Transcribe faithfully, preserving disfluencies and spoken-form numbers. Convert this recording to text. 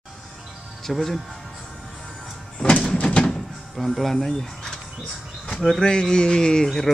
Coba Jun. Pelan-pelan aja. Hore.